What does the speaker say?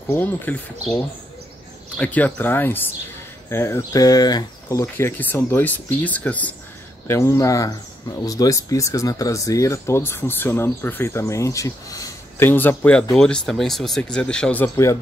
Como que ele ficou. Aqui atrás, eu até coloquei aqui, são dois piscas. Tem os dois piscas na traseira, todos funcionando perfeitamente. Tem os apoiadores também, se você quiser deixar os apoiadores.